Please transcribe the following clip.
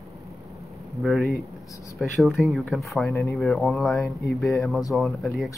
Very special thing you can find anywhere online, eBay, Amazon, AliExpress.